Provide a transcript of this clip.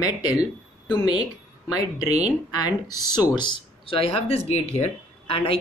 Metal to make my drain and source. So I have this gate here and I